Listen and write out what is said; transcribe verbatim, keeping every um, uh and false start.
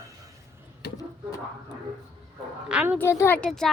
আমি যেহেতু একটা।